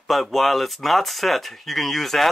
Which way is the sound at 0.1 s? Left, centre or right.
Centre.